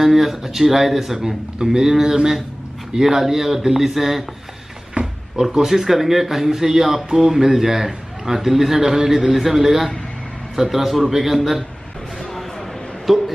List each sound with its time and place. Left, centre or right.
0.0 s a man's voice: centre
5.0 s a sound: right
5.3 s a man's voice: centre
13.1 s a man's voice: centre